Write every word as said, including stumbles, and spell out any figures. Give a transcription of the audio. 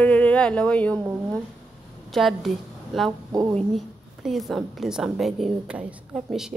Rere báyìí lọ́wọ́ èèyàn mọ̀ mú jáde lápò yín. Please and please, I'm begging you guys, help me share.